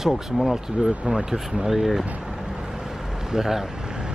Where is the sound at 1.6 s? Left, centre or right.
Centre.